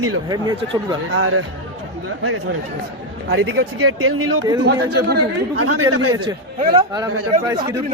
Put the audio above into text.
নিল। হেড নিয়েছে ছোটদা। আর হয়ে গেছে, হয়ে গেছে, ঠিক আছে। আর এদিকে হচ্ছে গিয়ে টেল নিল। টেল নিয়েছে বুটু, বুটু কিন্তু টেল নিয়েছে। হয়ে গেল। আর এন্টারপ্রাইজ কিন্তু।